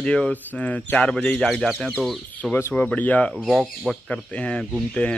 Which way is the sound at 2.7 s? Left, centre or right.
Left.